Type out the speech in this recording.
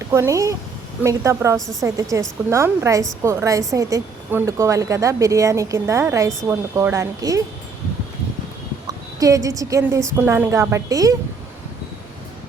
పెట్టుకొని మిగతా ప్రాసెస్ అయితే చేసుకుందాం. రైస్ అయితే వండుకోవాలి కదా బిర్యానీ కింద. రైస్ వండుకోవడానికి కేజీ చికెన్ తీసుకున్నాను కాబట్టి.